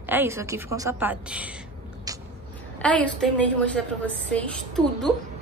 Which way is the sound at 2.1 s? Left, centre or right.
Centre.